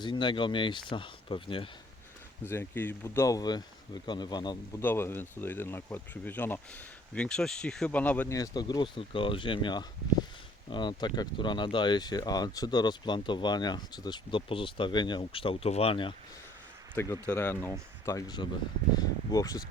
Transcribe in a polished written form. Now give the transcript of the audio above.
Z innego miejsca, pewnie z jakiejś budowy, wykonywano budowę, więc tutaj ten nakład przywieziono. W większości chyba nawet nie jest to gruz, tylko ziemia taka, która nadaje się czy do rozplantowania, czy też do pozostawienia, ukształtowania tego terenu, tak żeby było wszystko.